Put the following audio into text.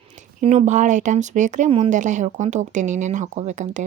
ಇನ್ನೂ ಭಾಳ ಐಟಮ್ಸ್ ಬೇಕು ರೀ, ಮುಂದೆಲ್ಲ ಹೇಳ್ಕೊತ ಹೋಗ್ತೀನಿ ಏನೇನು ಹಾಕ್ಕೋಬೇಕಂತೇಳಿ.